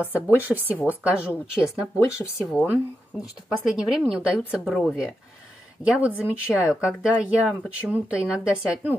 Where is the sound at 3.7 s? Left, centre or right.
Centre.